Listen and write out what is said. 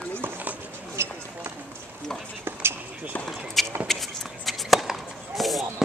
Just.